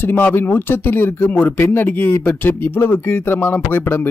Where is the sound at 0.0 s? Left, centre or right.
Left.